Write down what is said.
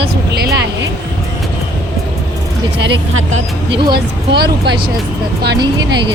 सुटलेला आहे. बिचारे खातात, दिवसभर उपाशी असतात, पाणीही नाही.